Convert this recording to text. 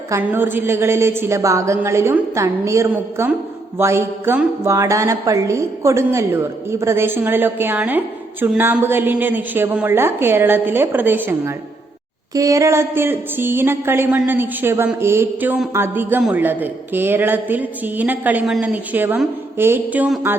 കണ്ണൂർ ജില്ലകളിലെ ചില ഭാഗങ്ങളിലും തണ്ണീർമുക്കം, വൈക്കം, വാടാനപ്പള്ളി, കൊടുങ്ങല്ലൂർ ഈ പ്രദേശങ്ങളിലൊക്കെയാണ് ചുണ്ണാമ്പുകല്ലിന്റെ നിക്ഷേപമുള്ള കേരളത്തിലെ പ്രദേശങ്ങൾ. കേരളത്തിൽ ചീനക്കളിമണ്ണ് നിക്ഷേപം ഏറ്റവും അധികമുള്ളത്. കേരളത്തിൽ ചീനക്കളിമണ്ണ് നിക്ഷേപം ഏറ്റവും